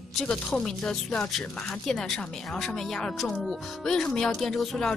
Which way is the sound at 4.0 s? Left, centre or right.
Centre.